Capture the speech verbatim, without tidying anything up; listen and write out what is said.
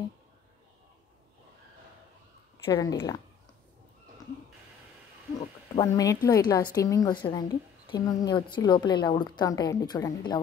చూడండి, ఇలా వన్ మినిట్లో ఇట్లా స్టీమింగ్ వస్తుందండి. స్టీమింగ్ వచ్చి లోపల ఇలా ఉడుకుతూ ఉంటాయండి. చూడండి, ఇలా.